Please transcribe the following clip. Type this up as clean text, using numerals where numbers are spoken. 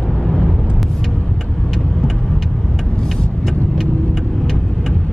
(no speech)